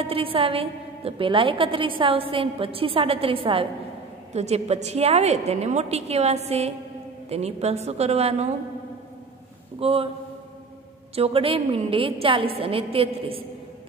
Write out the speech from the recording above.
37 આવે. તો પહેલાં 31 આવશે, પછી 37 આવે, તો જે પછી આવે તેને મોટી કહેવાશે. તેની પર શું કરવાનું? ગોળ. ચોકડે મીંડે 40 અને 33.